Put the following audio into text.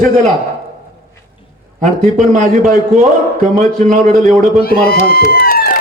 परिषदेला, आणि ती पण माझी बायको कमळ चिन्हावर लढेल एवढं पण तुम्हाला सांगतो.